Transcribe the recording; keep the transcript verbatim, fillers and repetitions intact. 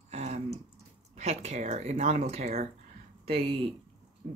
um, pet care, in animal care, they